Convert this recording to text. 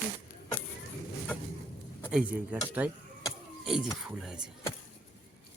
এই যে এই গাছটায় এই যে ফুল হয়েছে।